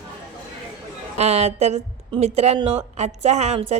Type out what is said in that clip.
तर मित्रांनो, आजचा हा आमचा.